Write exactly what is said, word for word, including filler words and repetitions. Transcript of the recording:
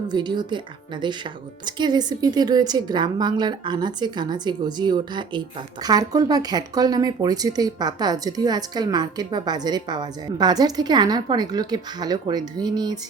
ভিডিওতে আপনাদের স্বাগত। আজকের রেসিপিতে রয়েছে গ্রাম বাংলার আনাচে কানাচে গজিয়ে ওঠা এই পাতা। খারকোল বা ঘ্যাটকল নামে পরিচিত এই পাতা যদিও আজকাল মার্কেট বা বাজারে পাওয়া যায়। বাজার থেকে আনার পর এগুলোকে ভালো করে ধুয়ে নিয়েছি।